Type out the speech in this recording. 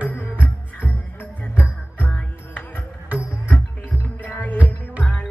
ฉันจะตามไป เป็นไรไม่หวั่น